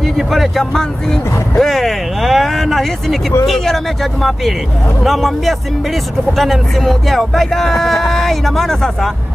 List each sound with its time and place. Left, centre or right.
0.0 s speech: centre